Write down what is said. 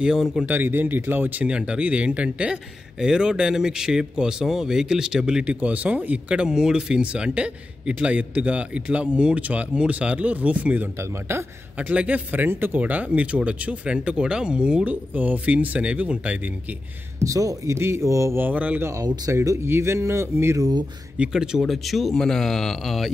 ఏమనుకుంటారు, ఇదేంటి ఇట్లా వచ్చింది అంటారు. ఇది ఏంటంటే ఏరోడైనమిక్ షేప్ కోసం, వెహికల్ స్టెబిలిటీ కోసం ఇక్కడ 3 ఫిన్స్ అంటే ఇట్లా ఎత్తుగా ఇట్లా మూడు సార్లు రూఫ్ మీద ఉంటుంది అన్నమాట. అట్లాగే ఫ్రంట్ కూడా మీరు చూడొచ్చు, ఫ్రంట్ కూడా 3 ఫిన్స్ అనేవి ఉంటాయి దీనికి. సో ఇది ఓవరాల్గా out side. Even మీరు ఇక్కడ చూడొచ్చు మన.